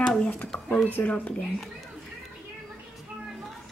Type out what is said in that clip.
Now we have to close it up again.